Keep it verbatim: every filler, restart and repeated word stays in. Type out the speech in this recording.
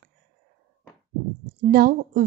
Now.